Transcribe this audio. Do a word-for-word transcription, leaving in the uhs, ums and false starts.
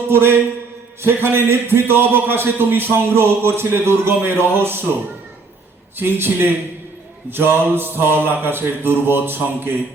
করে সেখানে নিভৃত অবকাশে তুমি সংগ্রহ করছিলে দুর্গমের রহস্য, চিনছিলে জল, স্থল, আকাশের দুর্বোধ সংকেত।